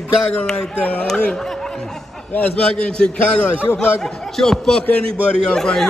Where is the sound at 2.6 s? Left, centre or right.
Centre.